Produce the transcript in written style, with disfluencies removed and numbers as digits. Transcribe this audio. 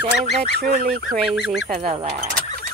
Save the truly crazy for the last.